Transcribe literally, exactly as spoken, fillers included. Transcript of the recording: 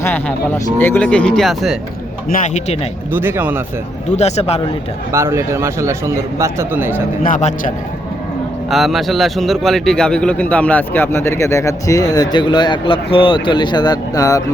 হ্যাঁ হ্যাঁ বলা সম্ভব। এগুলো কি হিটে আছে? না, হিটে নাই। দুধে কেমন আছে? দুধ আছে বারো লিটার। বারো লিটার, মাশাল্লাহ সুন্দর। বাচ্চা তো নেই সাথে? না, বাচ্চা নেই। মাশাল্লাহ সুন্দর কোয়ালিটি গাভীগুলো কিন্তু আমরা আজকে আপনাদেরকে দেখাচ্ছি, যেগুলো এক লক্ষ চল্লিশ হাজার।